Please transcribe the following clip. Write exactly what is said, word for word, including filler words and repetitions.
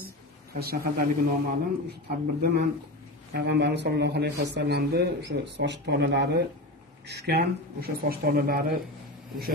Qaysi shahardaligi noma'lum. O'sha tadbirda man Payg'ambarimiz sollallohu alayhi vasallamni o'sha soch tolalari tushgan, o'sha soch tolalari o'sha.